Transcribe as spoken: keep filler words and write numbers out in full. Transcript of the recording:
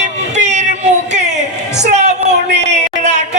ডিম্পির বুকে শ্রাবণের।